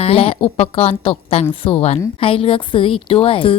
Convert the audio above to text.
และอุปกรณ์ตกแต่งสวนให้เลือกซื้ออีกด้วยซื้อ